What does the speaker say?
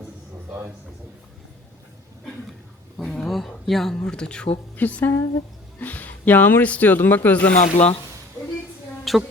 Oh, yağmur da çok güzel. Yağmur istiyordum bak Özlem abla. Çok.